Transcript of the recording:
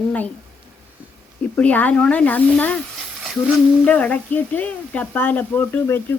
எண்ணெய். இப்படி ஆனோன்னா நல்லா சுருண்டு அடக்கிட்டு டப்பாவில் போட்டு வச்சு.